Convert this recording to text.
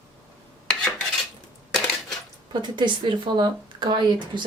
Patatesleri falan gayet güzel.